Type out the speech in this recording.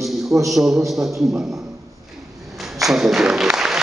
Δυστυχώς όλο στα τύμπανα. Σαν τον.